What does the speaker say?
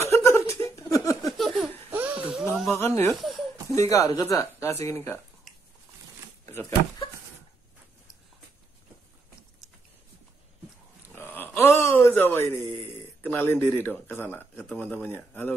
Tadi. Udah penampakan ya. Sini Kak, deket Kak. Kasih ini Kak. Deket Kak. Oh, siapa ini? Kenalin diri dong ke sana, ke teman-temannya. Halo.